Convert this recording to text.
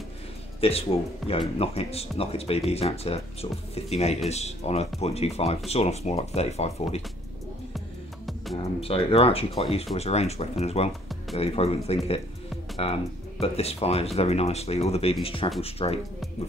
This will, you know, knock its BBs out to sort of 50 metres on a 0.25. Sawn-off's more like 35, 40. So they're actually quite useful as a ranged weapon as well. You probably wouldn't think it. But this fires very nicely. All the BBs travel straight with